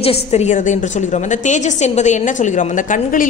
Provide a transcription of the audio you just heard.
தேஜஸ் தெரிகிறது என்று சொல்கிறோம். அந்த தேஜஸ் என்பதை என்ன சொல்கிறோம்? அந்த கண்களில்.